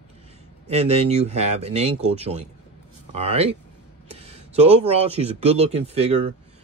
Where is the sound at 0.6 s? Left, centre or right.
Centre.